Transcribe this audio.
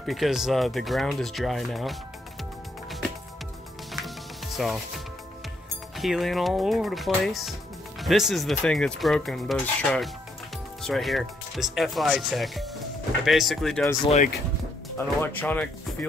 Because the ground is dry now. So, helium all over the place. This is the thing that's broken in Bo's truck. It's right here. This FiTech. It basically does like an electronic fuel.